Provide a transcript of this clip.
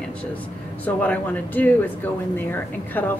So what I want to do is go in there and cut off